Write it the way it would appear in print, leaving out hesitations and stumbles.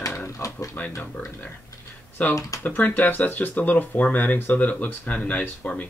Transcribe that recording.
And I'll put my number in there. So the printfs, that's just a little formatting so that it looks kind of nice for me.